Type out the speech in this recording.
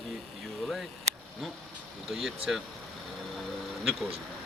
Ювілей, ну, вдається не кожному.